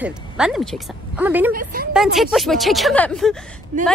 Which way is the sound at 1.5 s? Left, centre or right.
Right.